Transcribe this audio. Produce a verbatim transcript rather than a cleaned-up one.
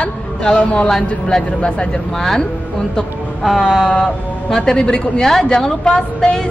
Kalau mau lanjut belajar bahasa Jerman untuk uh, materi berikutnya, jangan lupa stay.